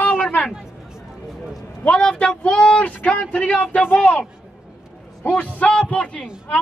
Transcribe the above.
Government, one of the worst country of the world, who's supporting.